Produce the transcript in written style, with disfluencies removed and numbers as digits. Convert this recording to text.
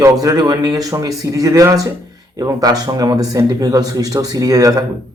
Auxiliary ওয়াইন্ডিংয়ের সঙ্গে সিরিজে দেওয়া আছে এবং তার সঙ্গে আমাদের সেন্ট্রিফিউগাল সুইচটাও সিরিজে দেওয়া থাকবে।